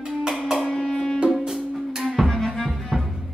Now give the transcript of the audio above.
(no speech)